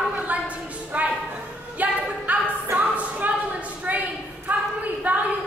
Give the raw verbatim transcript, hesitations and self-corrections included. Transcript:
Unrelenting strife. Yet without some struggle and strain, how can we value